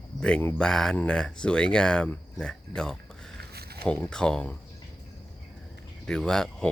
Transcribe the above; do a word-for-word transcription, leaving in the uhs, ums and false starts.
เบ่งบานนะสวยงามนะดอก หงทอง หรือว่าห